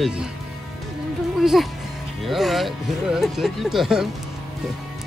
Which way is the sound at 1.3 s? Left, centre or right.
Centre.